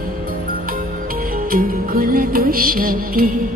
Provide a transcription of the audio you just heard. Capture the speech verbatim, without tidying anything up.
度过了多少遍。